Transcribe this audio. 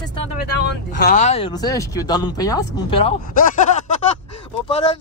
Essa estrada vai dar onde? Ah, eu não sei, acho que dá num penhasco, num peral. Vou parando.